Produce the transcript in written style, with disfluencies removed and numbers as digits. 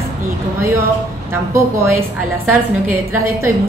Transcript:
Y como digo, tampoco es al azar, sino que detrás de esto hay